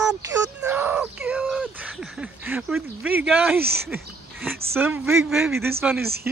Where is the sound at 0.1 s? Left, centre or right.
Centre.